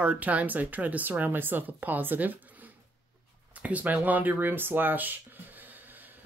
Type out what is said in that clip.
Hard times, I tried to surround myself with positive. Here's my laundry room slash